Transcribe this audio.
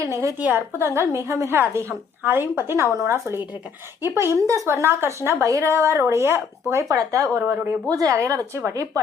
நிகழ்த்திய அற்புதங்கள் மிக மிக அதிகம். அதையும் பற்றி நான் ஒன்று ஒன்றா சொல்லிட்டு இருக்கேன். இப்போ இந்த ஸ்வர்ணாகர்ஷண பைரவருடைய புகைப்படத்தை ஒருவருடைய பூஜை அறையில வச்சு.